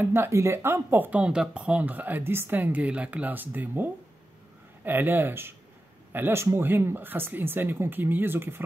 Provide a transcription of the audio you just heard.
عندنا il est important d'apprendre à distinguer la classe des mots. علاش مهم خاص الإنسان يكون كيميز وكيفرق؟